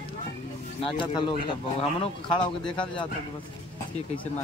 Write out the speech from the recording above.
नाचा था लोग तब हमनों को खड़ा होकर देखा जाता कि बस के कैसे।